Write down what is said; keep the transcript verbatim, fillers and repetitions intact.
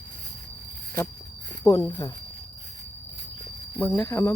กับป่นค่ะ เบิ่งนะคะมา